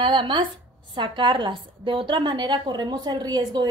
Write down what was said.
Nada más sacarlas. De otra manera corremos el riesgo de